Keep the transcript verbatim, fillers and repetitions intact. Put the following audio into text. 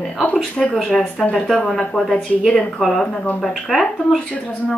Oprócz tego, że standardowo nakładacie jeden kolor na gąbeczkę, to możecie od razu.